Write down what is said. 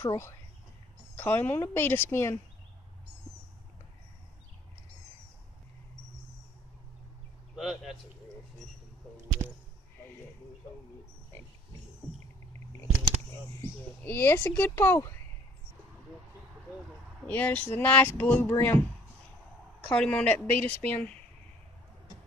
Caught him on the beta spin. But that's a real fishing pole there. All you gotta do is hold it. Yeah, it's a good pole. Yeah, this is a nice blue brim. Caught him on that beta spin.